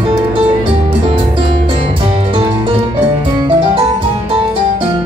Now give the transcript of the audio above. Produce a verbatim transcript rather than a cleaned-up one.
(no speech)